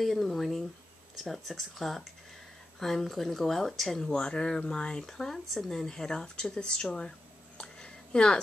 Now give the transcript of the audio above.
In the morning, it's about 6 o'clock. I'm going to go out and water my plants and then head off to the store. You know,